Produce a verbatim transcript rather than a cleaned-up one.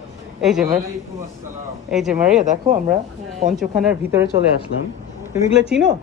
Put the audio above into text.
এই যে এই যে মারিয়া, দেখো আমরা পঞ্চখানার ভিতরে চলে আসলাম। তুমি এগুলো চিনো?